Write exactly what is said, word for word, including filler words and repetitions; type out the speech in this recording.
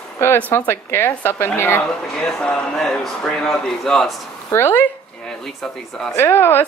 Oh, it smells like gas up in here. I know, I left the gas on on that. It was spraying out the exhaust. Really? Yeah, it leaks out the exhaust. Ew,